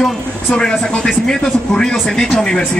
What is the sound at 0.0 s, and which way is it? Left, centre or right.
Speech, centre.